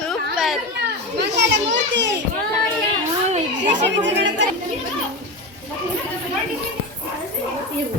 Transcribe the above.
Super. Mangalamurthy.